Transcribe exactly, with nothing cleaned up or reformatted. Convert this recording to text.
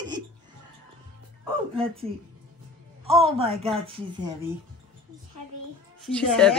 Oh, let's see. Oh my God, she's heavy. She's heavy. She's She's, a heavy.